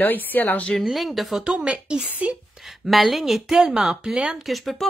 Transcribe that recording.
Là, ici, alors j'ai une ligne de photos, mais ici, ma ligne est tellement pleine que je peux pas